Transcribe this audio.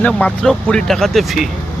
মাত্র 20 টাকাতে ফি।